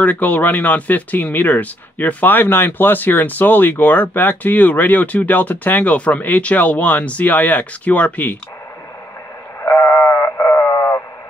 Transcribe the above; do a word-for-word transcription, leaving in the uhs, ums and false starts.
Vertical running on fifteen meters. You're five nine plus here in Seoul, Igor. Back to you. Radio two Delta Tango from H L one Z I X Q R P. Uh, uh,